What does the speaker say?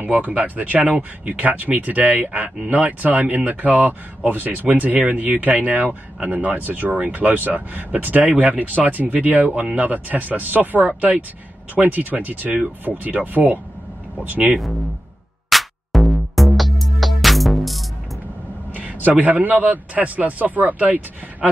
Welcome back to the channel. You catch me today at night time in the car. Obviously it's winter here in the UK now and the nights are drawing closer. But today we have an exciting video on another Tesla software update, 2022 40.4. What's new? So we have another Tesla software update. As